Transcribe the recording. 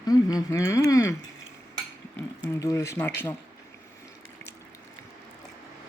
Дуже смачно.